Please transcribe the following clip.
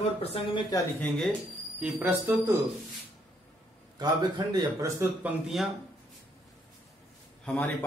और प्रसंग में क्या लिखेंगे कि प्रस्तुत काव्यखंड या प्रस्तुत पंक्तियां हमारी।